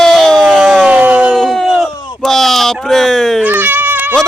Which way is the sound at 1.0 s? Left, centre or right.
Right.